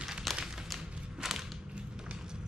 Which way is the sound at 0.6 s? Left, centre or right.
Centre.